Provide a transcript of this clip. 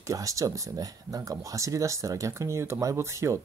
キロ走っちゃうんですよね。なんかもう走り出したら逆に言うと埋没費用。